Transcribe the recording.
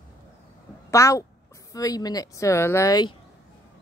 About 3 minutes early.